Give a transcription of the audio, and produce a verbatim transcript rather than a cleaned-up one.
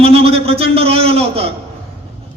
मनामध्ये प्रचंड राग आला होता.